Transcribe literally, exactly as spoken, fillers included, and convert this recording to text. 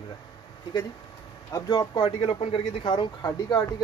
रहा है, ठीक है जी। अब जो आपको आर्टिकल ओपन करके दिखा रहा हूँ, खाड़ी का आर्टिकल।